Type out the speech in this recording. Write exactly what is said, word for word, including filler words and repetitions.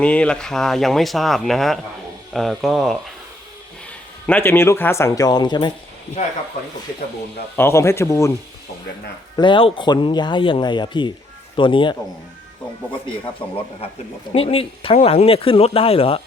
นี่ราคายังไม่ทราบนะฮะ ครับผม เอ่อก็ น่าจะมีลูกค้าสั่งจองใช่ไหม ใช่ครับตอนนี้ผมเพชรบูรณ์ครับ อ๋อของเพชรบูรณ์ ส่งเดือนหน้า แล้วขนย้ายยังไงอะพี่ตัวเนี้ย ส่งส่งปกติครับส่งรถนะครับขึ้นรถส่ง นี่นี่ทั้งหลังเนี่ยขึ้นรถได้เหรอ